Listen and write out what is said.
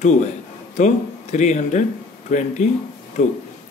2 है, तो 322।